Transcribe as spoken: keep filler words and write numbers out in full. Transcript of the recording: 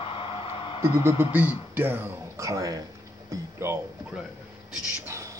Beat down clan. Beat down clan.